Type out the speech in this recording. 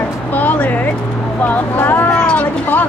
Bollard. Ball. Like a ball.